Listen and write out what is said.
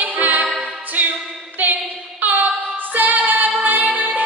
Have to think of celebrated.